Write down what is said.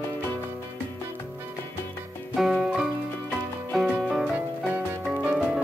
(no speech)